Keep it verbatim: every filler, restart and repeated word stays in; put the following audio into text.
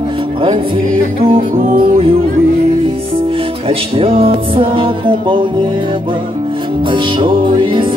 Пронзит тугую высь, качнется купол неба большой.